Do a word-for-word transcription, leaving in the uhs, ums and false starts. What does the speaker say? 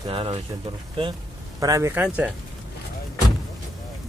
Ana o'sha turibdi. Пробег qancha?